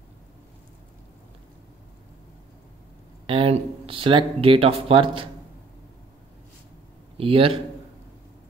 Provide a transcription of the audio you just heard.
And select date of birth, year.